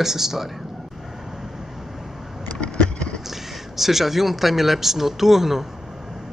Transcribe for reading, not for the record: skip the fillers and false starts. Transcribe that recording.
Essa história. Você já viu um time-lapse noturno?